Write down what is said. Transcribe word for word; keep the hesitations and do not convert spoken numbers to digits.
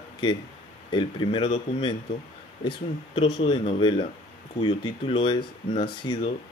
Que el primer documento es un trozo de novela cuyo título es Nacido.